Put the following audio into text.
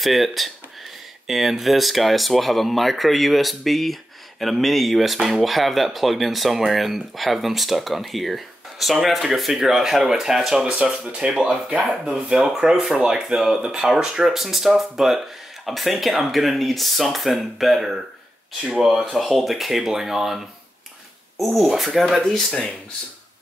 Fit in this guy. So we'll have a micro USB and a mini USB, and we'll have that plugged in somewhere and have them stuck on here. So I'm gonna have to go figure out how to attach all this stuff to the table. I've got the Velcro for like the power strips and stuff, but I'm thinking I'm gonna need something better to hold the cabling on. Ooh, I forgot about these things.